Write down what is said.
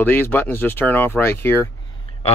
These buttons just turn off right here.